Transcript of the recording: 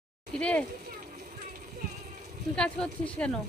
কিরে, তুই কাজ করছিস কেন?